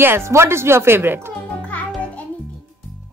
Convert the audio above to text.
Yes, what is your favorite? Cucumber, carrot, anything.